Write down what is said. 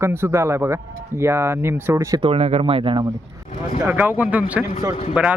सुद्धा आलाय बघा या निमसोड शितोळनगर मैदानामध्ये. गाव कोण तुमचं? बरं.